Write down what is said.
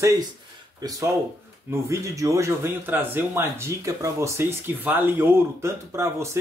Vocês, pessoal, no vídeo de hoje eu venho trazer uma dica para vocês que vale ouro, tanto para você